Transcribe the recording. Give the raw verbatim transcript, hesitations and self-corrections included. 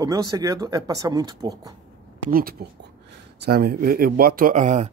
O meu segredo é passar muito pouco. Muito pouco. Sabe? Eu, eu boto a,